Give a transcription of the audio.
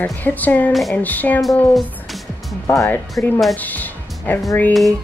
Our kitchen in shambles, but pretty much every